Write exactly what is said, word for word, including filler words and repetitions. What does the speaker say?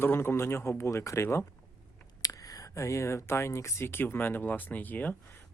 Подарунком до нього були крила Тайнікс, які в мене, власне, є.